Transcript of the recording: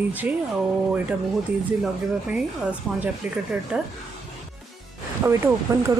ହେଇଛି ଆଉ ଏଇଟା ବହୁତ ଇଜି ଲଗେଇବା ପାଇଁ ସ୍ପଞ୍ଜ ଆପ୍ଲିକେଟରଟା। ଆଉ ଏଇଟା ଓପନ୍ କରୁ।